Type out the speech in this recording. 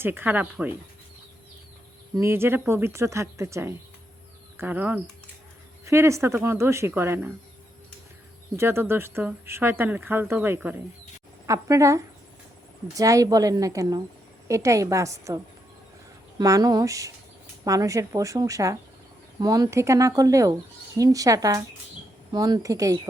খারাপ হই, নিজেরা পবিত্র থাকতে চায়, কারণ ফেরেশতা তো কোনো দোষই করে না, যত দোষ তো শয়তানের খালতোবাই করে। আপনারা যাই বলেন না কেন, এটাই বাস্তব। মানুষ মানুষের প্রশংসা মন থেকে না করলেও হিংসাটা মন থেকেই।